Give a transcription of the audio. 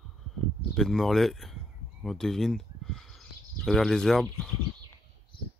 Le baie de Morlaix, on devine à travers les arbres.